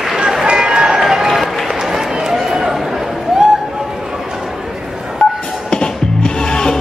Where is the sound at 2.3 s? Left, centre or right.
Centre.